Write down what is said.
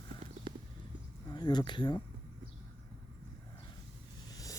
이렇게요.